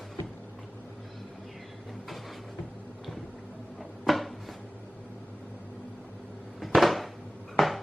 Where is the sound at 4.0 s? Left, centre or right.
Centre.